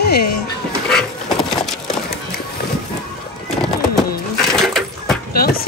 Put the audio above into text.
Hey. Ooh. Don't see.